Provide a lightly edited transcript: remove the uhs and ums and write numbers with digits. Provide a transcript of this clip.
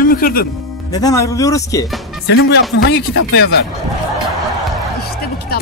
Mü kırdın? Neden ayrılıyoruz ki? Senin bu yaptığın hangi kitapta yazar? İşte bu kitap.